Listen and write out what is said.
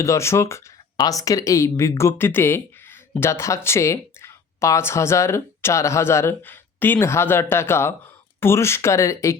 দর্শক, আজকের এই বিজ্ঞপ্তিতে যা থাকছে 5,000, 4,000, 3,000 টাকা পুরস্কারের।